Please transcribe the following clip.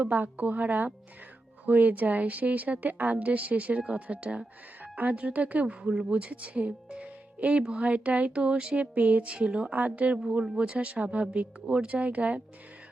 বাক্যহারা হয়ে যায়। সেই সাথে আদ্রের শেষের কথাটা, আদ্র তাকে ভুল বুঝেছে, এই ভয়টাই তো সে পেয়েছিল। আদ্রের ভুল বোঝা স্বাভাবিক। ওর জায়গায়।